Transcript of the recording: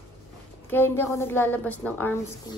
Kaya hindi ako naglalabas ng arms ko.